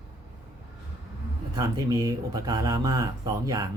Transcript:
ธรรมที่มีอุปการะมากสองอย่าง